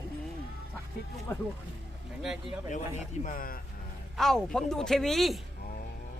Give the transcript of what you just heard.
ศักดิ์สิทธิ์ลูกไม่รู้ แข็งแรงจริงครับ เดี๋ยววันนี้ที่มา เอ้าผมดูทีวี อ๋อ